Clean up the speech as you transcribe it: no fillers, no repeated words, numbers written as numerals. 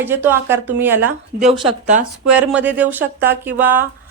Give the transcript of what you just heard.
पाहिजे तो आकार तुम्ही याला देऊ शकता. स्क्वेअरमध्ये देऊ शकता किंवा.